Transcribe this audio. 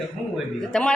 શું હોય બીજું? તમારે.